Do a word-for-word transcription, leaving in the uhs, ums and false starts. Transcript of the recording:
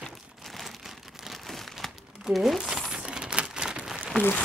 This is